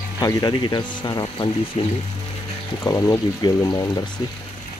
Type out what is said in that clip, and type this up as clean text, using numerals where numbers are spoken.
Pagi tadi kita sarapan di sini. Kolamnya juga lumayan bersih.